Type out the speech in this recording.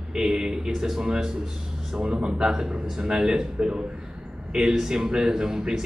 Y este es uno de sus segundos montajes profesionales, pero él siempre desde un principio.